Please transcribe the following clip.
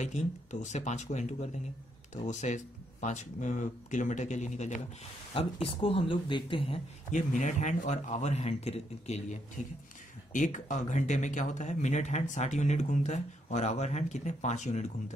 3, तो उससे 5 को इंटू कर देंगे तो उससे 5 किलोमीटर के लिए निकल जाएगा। अब इसको हम लोग देखते हैं ये मिनट हैंड और our hand के लिए, ठीक है। एक घंटे में क्या होता है, minute hand 60 unit घूमता है और our hand कितने, 5 यूनिट घूमता है।